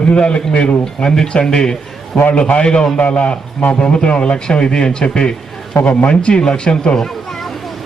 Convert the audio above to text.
లబ్ధిదారులకు మీరు అందించండి, వాళ్ళు హాయిగా ఉండాలా, మా ప్రభుత్వం ఒక లక్ష్యం ఇది అని చెప్పి ఒక మంచి లక్ష్యంతో.